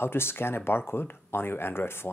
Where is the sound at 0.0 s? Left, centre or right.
Left.